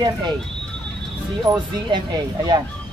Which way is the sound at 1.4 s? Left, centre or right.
Centre.